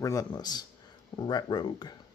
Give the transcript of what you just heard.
Relentless Rat Rogue.